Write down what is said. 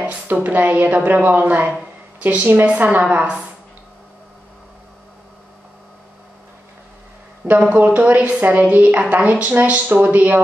Vstupné je dobrovoľné. Tešíme sa na vás. Dom kultúry v Seredi a tanečné štúdio.